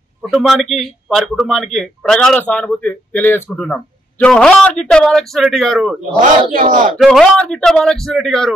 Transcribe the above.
కుటుంబానికి, వారి కుటుంబానికి ప్రగాఢ సానుభూతి తెలియజేసుకుంటున్నాం. జోహార్ జిట్టా బాలకృష్ణారెడ్డి గారు, జోహార్ జిట్టా బాలకృష్ణారెడ్డి గారు.